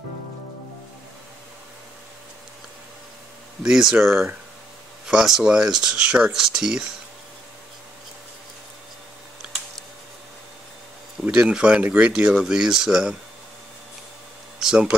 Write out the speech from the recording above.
These are fossilized shark's teeth. We didn't find a great deal of these. Some